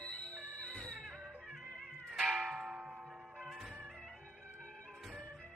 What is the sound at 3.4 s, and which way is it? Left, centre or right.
Music, centre.